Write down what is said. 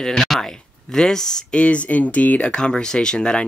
This is indeed a conversation that I